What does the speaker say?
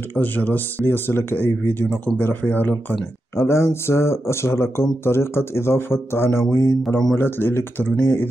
الجرس ليصلك أي فيديو نقوم برفعه على القناة. الآن سأشرح لكم طريقة إضافة عناوين العملات الإلكترونية.